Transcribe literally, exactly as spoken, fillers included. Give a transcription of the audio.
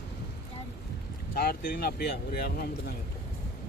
Sir எடுத்துறீங்களா? அப்படியா? ஒரு இரநூறுவா மட்டும் தாங்க.